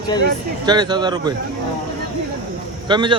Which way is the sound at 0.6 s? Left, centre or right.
Centre.